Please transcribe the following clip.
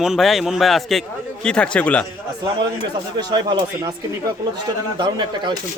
ইমন ভাইয়া, আজকে কি থাকছে এগুলা? আসসালামু আলাইকুম ভিউয়ার্স, আশা করি সবাই ভালো আছেন। আজকে নিপা ক্লথ স্টোরে কিন্তু দারুণ একটা কালেকশন।